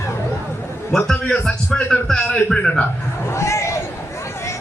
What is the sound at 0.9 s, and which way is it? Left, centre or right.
Speech, centre.